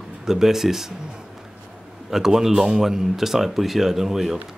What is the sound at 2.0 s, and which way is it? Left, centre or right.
Speech, centre.